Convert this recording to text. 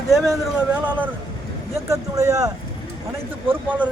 தேவேந்திர வேளாளர் இயக்கத்துடைய அனைத்து பொறுப்பாளர்கள்.